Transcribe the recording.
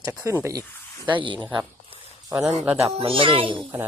จะขึ้นไปอีกได้อีกนะครับ เพราะฉะนั้นระดับมันไม่ได้อยู่ขนาด